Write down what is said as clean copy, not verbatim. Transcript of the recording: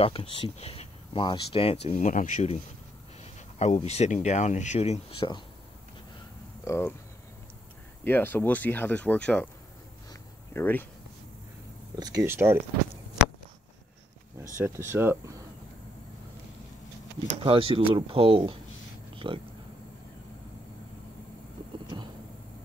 Y'all can see my stance and when I'm shooting. I will be sitting down and shooting, so yeah, so we'll see how this works out. You ready? Let's get it started. I'm gonna set this up. You can probably see the little pole. It's like